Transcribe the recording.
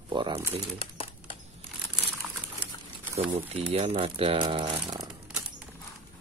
Pok Ramli ini. Kemudian ada.